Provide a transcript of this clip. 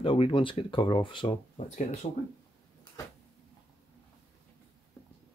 I'll read once I get the cover off, so let's get this open.